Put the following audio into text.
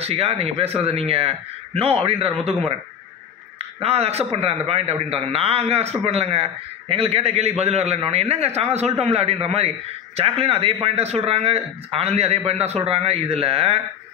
நீங்கள் பேசுகிறத நீங்கள் நோ அப்படின்றார் முத்துக்குமரன். நான் அதை அக்செப்ட் பண்ணுறேன் அந்த பாயிண்ட் அப்படின்றாங்க. நான் அங்கே அக்செப்ட் பண்ணலங்க, எங்களுக்கு கேட்ட கேள்வி பதில் வரலன்னு. என்னங்க நாங்கள் சொல்லிட்டோம்ல அப்படின்ற மாதிரி ஜாக்லின் அதே பாயிண்ட்டாக சொல்கிறாங்க, ஆனந்தி அதே பாயிண்ட் தான் சொல்கிறாங்க. இதில்.